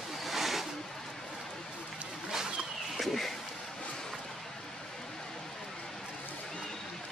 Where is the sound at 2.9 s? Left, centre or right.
Centre.